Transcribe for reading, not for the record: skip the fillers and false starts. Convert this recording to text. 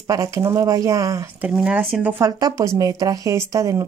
Para que no me vaya a terminar haciendo falta, pues me traje esta de